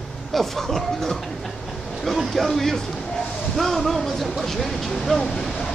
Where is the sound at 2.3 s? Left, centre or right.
Centre.